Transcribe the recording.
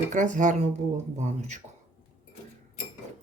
Якраз гарно було в баночку.